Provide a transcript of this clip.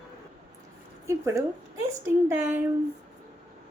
ఇప్పుడు tasting time.